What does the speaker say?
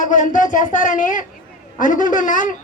ఎంతో చేస్తారని అనుకుంటున్నాం.